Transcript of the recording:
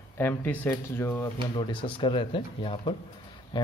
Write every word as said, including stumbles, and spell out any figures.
Empty set जो अभी हम लोग डिस्कस कर रहे थे, यहाँ पर।